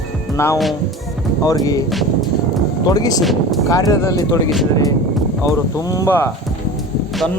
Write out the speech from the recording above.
ನಾವು ಅವ್ರಿಗೆ ತೊಡಗಿಸಿದರೆ, ಕಾರ್ಯದಲ್ಲಿ ತೊಡಗಿಸಿದರೆ ಅವರು ತುಂಬ ತನ್ನ.